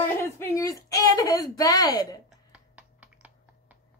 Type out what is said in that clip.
His fingers and his bed.